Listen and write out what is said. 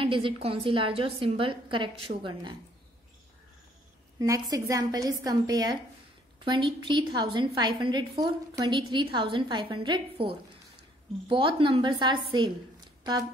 Digit कौन सी large है और symbol correct show करना है। Next example is compare 23,504, 23,504. Both numbers are same. तो आप